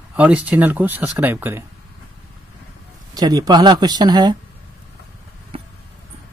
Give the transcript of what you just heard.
और इस चैनल को सब्सक्राइब करें। चलिए, पहला क्वेश्चन है।